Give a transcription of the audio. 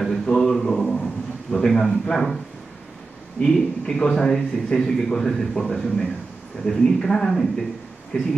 Que todos lo tengan claro. Y qué cosa es exceso y qué cosa es exportación neta. O sea, definir claramente qué significa.